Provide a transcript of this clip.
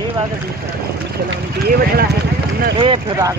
ये बात है। ये बछड़ा। ये फिर।